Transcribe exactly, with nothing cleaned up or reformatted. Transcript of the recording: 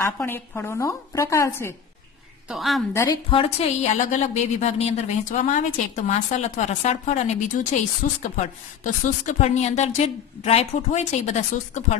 આ પણ એક ફળોનો પ્રકાર છે. તો આમ દરેક ફળ છે એ અલગ અલગ બે વિભાગની અંદર વહેંચવામાં આવે છે. એક તો માંસલ અથવા રસાળ ફળ અને બીજું છે એ શુષ્ક ફળ. તો શુષ્ક ફળની અંદર જે ડ્રાયફ્રૂટ હોય છે એ બધા શુષ્ક ફળ.